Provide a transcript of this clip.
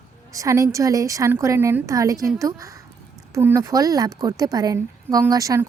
স্নানের জলে স্নান করে নেন, তাহলে কিন্তু পুণ্যফল লাভ করতে পারেন। গঙ্গা স্নান।